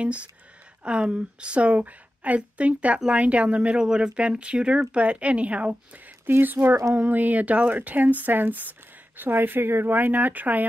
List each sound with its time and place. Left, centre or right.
0.0 s a woman's voice: right
6.2 s speech: right
7.1 s speech: right
9.8 s speech: right